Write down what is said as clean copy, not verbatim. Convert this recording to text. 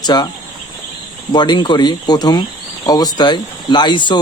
Boarding করি প্রথম অবস্থায় লাইসো।